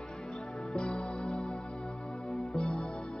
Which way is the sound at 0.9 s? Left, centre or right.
Centre.